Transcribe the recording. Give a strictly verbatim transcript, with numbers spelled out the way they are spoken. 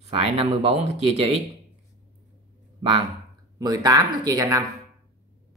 Phải năm mươi bốn ta chia cho x bằng mười tám ta chia cho năm.